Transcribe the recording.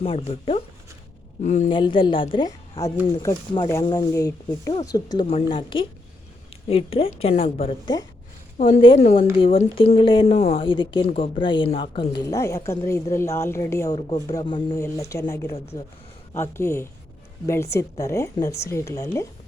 ಮಾಡಿಬಿಟ್ಟು ನೆಲದಲ್ಲಾದರೆ ಅದನ್ನ ಕಟ್ ಮಾಡಿ ಹಂಗಂಗೆ ಇಟ್ಬಿಟ್ಟು ಸುತ್ತಲೂ ಮಣ್ಣಾಕಿ ಇಟ್ಟರೆ ಚೆನ್ನಾಗಿ ಬರುತ್ತೆ. ಒಂದು ತಿಂಗಳೇನು ಇದಕ್ಕೇನು ಗೊಬ್ಬರ ಏನು ಹಾಕೋಂಗಿಲ್ಲ. ಯಾಕಂದರೆ ಇದರಲ್ಲಿ ಆಲ್ರೆಡಿ ಅವ್ರು ಗೊಬ್ಬರ ಮಣ್ಣು ಎಲ್ಲ ಚೆನ್ನಾಗಿರೋದು ಹಾಕಿ ಬೆಳೆಸಿರ್ತಾರೆ ನರ್ಸರಿಗಳಲ್ಲಿ.